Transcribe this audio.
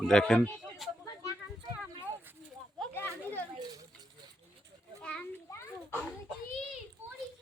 দেখেন।